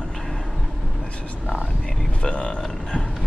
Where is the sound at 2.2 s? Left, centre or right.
Left.